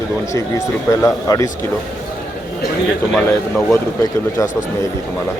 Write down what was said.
220 रुपयाला 2.5 किलो, म्हणजे तुम्हाला एक 90 रुपये किलोच्या आसपास मिळेल ही तुम्हाला.